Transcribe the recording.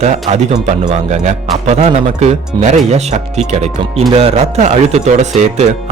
அதிகம் பண்ணுவாங்கங்க. அப்பதான் நமக்கு நிறைய சக்தி கிடைக்கும். இந்த ரத்த அழுத்தத்தோட சேர்த்து